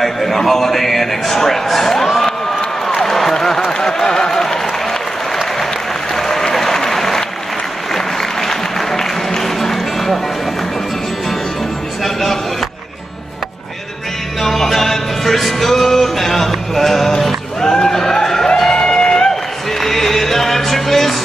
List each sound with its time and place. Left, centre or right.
0.0 s a man's voice: centre
2.9 s a sound: centre
4.3 s applause: centre
6.1 s applause: centre
7.9 s music: centre
12.0 s a sound: centre
14.4 s music: centre
17.6 s a sound: left
18.2 s music: centre
19.8 s music: centre